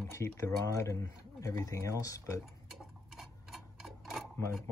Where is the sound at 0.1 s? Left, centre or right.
Left.